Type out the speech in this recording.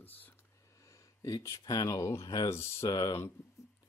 Each panel has